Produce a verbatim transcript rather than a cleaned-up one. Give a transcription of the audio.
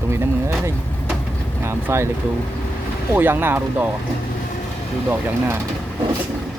ตรงนี้นะมึงเอ้ย งามไส้เลยกู โอ้ยางหน้าดูดอก ดูดอกยางหน้า